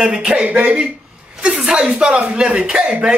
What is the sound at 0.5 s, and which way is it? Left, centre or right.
Speech, right.